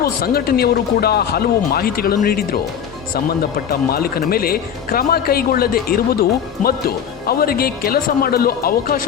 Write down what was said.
ಸಂಘಟನೆಯವರು ಕೂಡ ಹಲವು ಮಾಹಿತಿಗಳನ್ನು ನೀಡಿದರು. ಸಂಬಂಧಪಟ್ಟ ಮಾಲೀಕನ ಮೇಲೆ ಕ್ರಮ ಕೈಗೊಳ್ಳದೆ ಇರುವುದು ಮತ್ತು ಅವರಿಗೆ ಕೆಲಸ ಮಾಡಲು ಅವಕಾಶ.